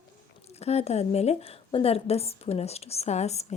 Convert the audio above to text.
ಕಾದಾದಮೇಲೆ ಒಂದು ಅರ್ಧ ಸ್ಪೂನಷ್ಟು ಸಾಸಿವೆ.